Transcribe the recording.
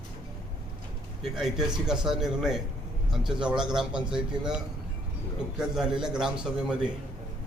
एक ऐतिहासिक असा निर्णय आमच्या जवळा ग्रामपंचायतीनं नुकत्याच झालेल्या ग्रामसभेमध्ये.